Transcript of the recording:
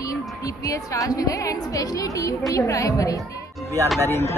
Team DPS Rajnagar and especially team pre-primary. We are very impressed.